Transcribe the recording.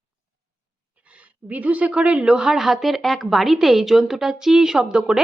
বিধুশেখরের লোহার হাতের এক বাড়িতেই জন্তুটা চি শব্দ করে।